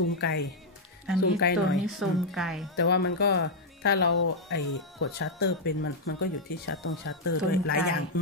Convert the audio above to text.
ซูมไกล อันนี้ ซูมไกลหน่อย ตัวนี้ซูมไกล แต่ว่ามันก็ถ้าเราไอ้กดชัตเตอร์เป็นมันก็อยู่ที่ชัตเตอร์ด้วยหลายอย่าง